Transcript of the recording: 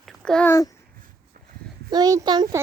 No i tamta.